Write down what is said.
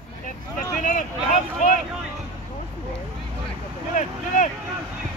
Step in on him. You have time. Get it, get it.